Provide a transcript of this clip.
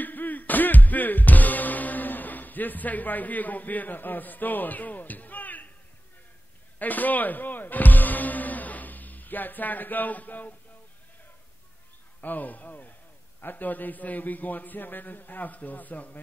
Hit me. This tape right here gonna be in the store. Hey, Roy. Got time to go? Oh. I thought they said we going 10 minutes after or something, man.